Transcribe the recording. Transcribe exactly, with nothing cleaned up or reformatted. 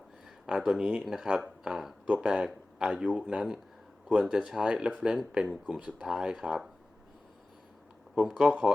ตัวนี้นะครับตัวแปรอายุนั้นควรจะใช้ reference เป็นกลุ่มสุดท้ายครับ ผมก็ขอ